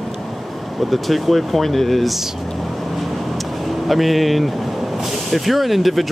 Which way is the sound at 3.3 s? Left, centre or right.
Centre.